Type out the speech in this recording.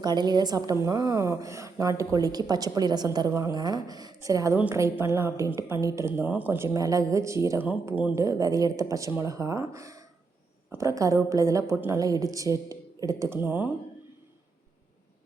கடையில சாப்பிட்டோம்னா நாட்டுக்கோழிக்கு பச்சை புளி ரசம் தருவாங்க. சரி, அதுவும் ட்ரை பண்ணலாம் அப்படின்ட்டு பண்ணிகிட்டு இருந்தோம். கொஞ்சம் மிளகு, ஜீரகம், பூண்டு, விதைய எடுத்த பச்சை மிளகா, அப்புறம் கருவேப்பிலை இதெல்லாம் போட்டு நல்லா இடித்து எடுத்துக்கணும்.